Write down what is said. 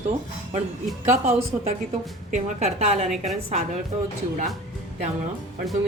तो पण इतका पाऊस होता की तो तेव्हा करता आला नाही, कारण सादळतो चिवडा त्यामुळं. पण तुम्ही.